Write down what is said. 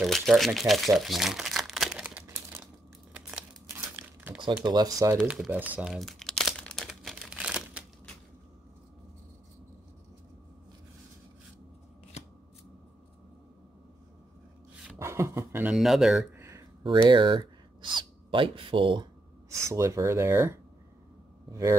We're starting to catch up now. Looks like the left side is the best side. And another rare Spiteful Sliver there. Very